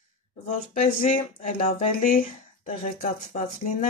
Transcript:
որպեսզի էլ ավելի տեղեկացված լինեք։